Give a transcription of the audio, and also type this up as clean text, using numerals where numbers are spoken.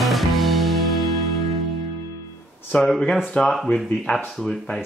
So we're going to start with the absolute basics.